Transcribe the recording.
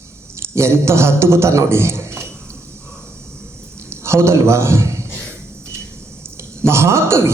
ಎಂತಹ ಅದ್ಭುತ ನೋಡಿ, ಹೌದಲ್ವಾ? ಮಹಾಕವಿ.